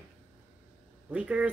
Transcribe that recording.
Bleeker.